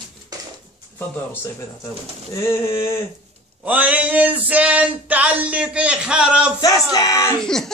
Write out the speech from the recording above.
تفضل يا أبو الصيفات. إيه. وإنسان تعلق خرف. تسلم.